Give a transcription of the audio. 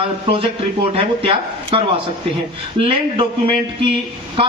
Project report है वो तैयार करवा सकते हैं। लैंड डॉक्यूमेंट की का